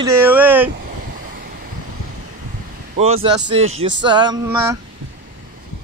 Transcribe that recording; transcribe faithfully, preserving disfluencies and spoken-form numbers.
We. Woza sidle isama.